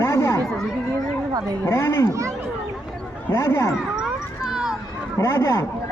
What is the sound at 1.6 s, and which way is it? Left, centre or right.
Speech, left.